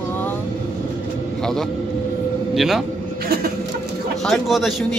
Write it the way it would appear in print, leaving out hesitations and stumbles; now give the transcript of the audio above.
好的，你呢？韩国的兄弟。